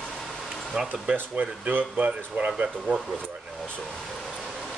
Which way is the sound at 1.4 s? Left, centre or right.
Right.